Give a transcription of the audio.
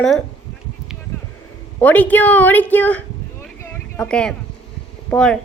ഓടിക്കോ ഓടിക്കോ. ഓക്കെ, ഇപ്പോൾ.